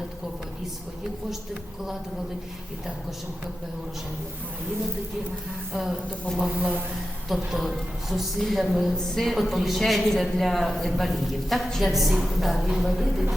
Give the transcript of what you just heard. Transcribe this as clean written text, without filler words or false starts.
Додатково і свої кошти вкладували, і також МХП «Урожайна Україна» тоді допомогла. Тобто зусиллями Це виходить для інвалідів, так? Для всіх, да, інвалідів.